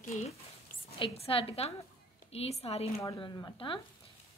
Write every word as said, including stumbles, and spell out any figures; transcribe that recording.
ఎగ్జాక్ట్గా ఈ sorry model అనమాట.